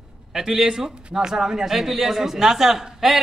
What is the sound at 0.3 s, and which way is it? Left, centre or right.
A man's voice, centre.